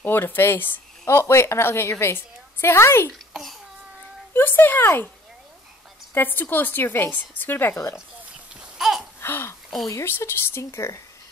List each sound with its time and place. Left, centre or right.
0.0 s a woman's voice: left
1.0 s a woman's voice: left
3.1 s a child's voice: centre
4.3 s a woman's voice: left
6.1 s a woman's voice: left
7.7 s a woman's voice: left
8.7 s babbling: centre
9.2 s a sound: left
10.0 s a woman's voice: left